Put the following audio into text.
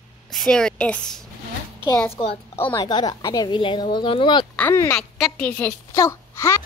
Serious. Okay, let's go out. Oh my god, I didn't realize I was on the rug. Oh my god, this is so hot.